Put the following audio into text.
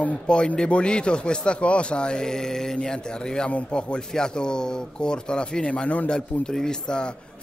Un po' indebolito questa cosa e niente, arriviamo un po' col fiato corto alla fine, ma non dal punto di vista